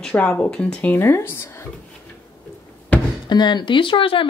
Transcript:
Travel containers. And then these drawers are